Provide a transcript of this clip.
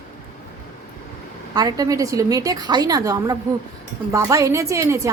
আরেকটা মেটে ছিল, মেটে খাই না তো আমরা, বাবা এনেছে এনেছে।